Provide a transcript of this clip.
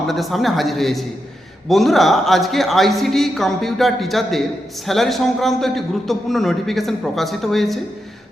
আপনাদের সামনে হাজির হয়েছি। বন্ধুরা, আজকে আইসিটি কম্পিউটার টিচারদের স্যালারি সংক্রান্ত একটি গুরুত্বপূর্ণ নোটিফিকেশান প্রকাশিত হয়েছে।